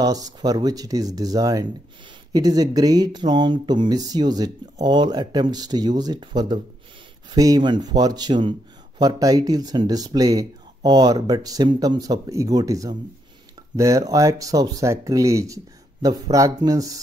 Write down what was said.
Task for which it is designed. It is a great wrong to misuse it. All attempts to use it for the fame and fortune, for titles and display, are but symptoms of egotism. They are acts of sacrilege. The fragrance